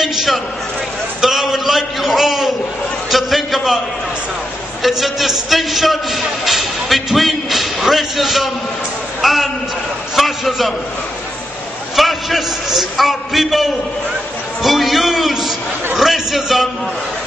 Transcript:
Distinction that I would like you all to think about. It's a distinction between racism and fascism. Fascists are people who use racism.